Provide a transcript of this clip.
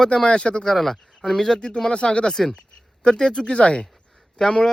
होत नाही माझ्या शेतात करायला आणि मी जर ती तुम्हाला सांगत असेल तर ते चुकीचं आहे. त्यामुळं.